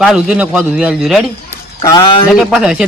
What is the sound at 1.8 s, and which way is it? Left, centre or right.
Speech, centre.